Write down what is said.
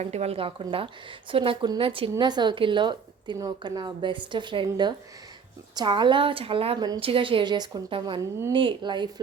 వాళ్ళు కాకుండా. సో నాకున్న చిన్న సర్కిల్లో తిను ఒక నా బెస్ట్ ఫ్రెండ్. చాలా చాలా మంచిగా షేర్ చేసుకుంటాం అన్నీ లైఫ్.